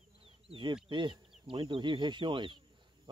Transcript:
GP Mãe do Rio Regiões.